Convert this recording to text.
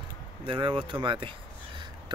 De nuevos tomates.